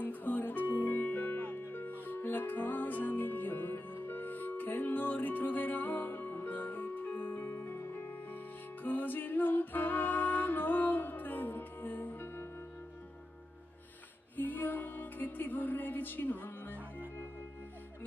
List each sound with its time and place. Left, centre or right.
0.0 s music: left
14.3 s music: left